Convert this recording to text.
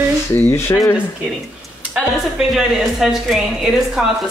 See, you sure? I'm just kidding. This refrigerator is touchscreen. It is called the